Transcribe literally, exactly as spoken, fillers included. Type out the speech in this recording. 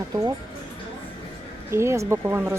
Топ. І з боковим.